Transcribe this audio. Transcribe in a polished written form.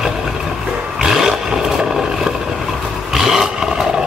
(no speech)